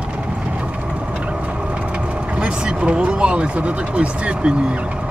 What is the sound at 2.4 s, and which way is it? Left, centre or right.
Speech, right.